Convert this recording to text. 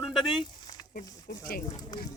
ఉంటుంది?